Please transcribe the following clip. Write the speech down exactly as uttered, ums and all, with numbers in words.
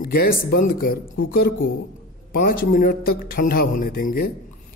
Gas बंद कर cooker को पाँच मिनट तक ठंडा होने देंगे।